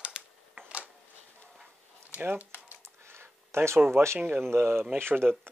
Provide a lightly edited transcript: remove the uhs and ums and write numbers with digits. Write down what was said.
Yeah. Thanks for watching, and make sure that